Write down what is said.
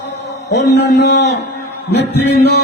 অন্যান্য নেতৃবৃন্দ।